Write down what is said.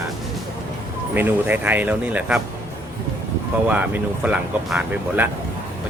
เมนูไทยๆแล้วนี่แหละครับ เพราะว่าเมนูฝรั่งก็ผ่านไปหมดละ